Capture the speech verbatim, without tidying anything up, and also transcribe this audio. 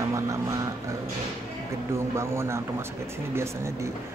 Nama-nama eh, gedung bangunan rumah sakit sini biasanya di.